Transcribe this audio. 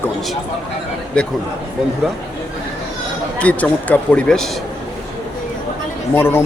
দেখুন বন্ধুরা, কি চমৎকার পরিবেশ, মনোরম।